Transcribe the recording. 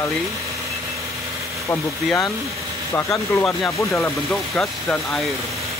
Pembuktian, bahkan keluarnya pun dalam bentuk gas dan air.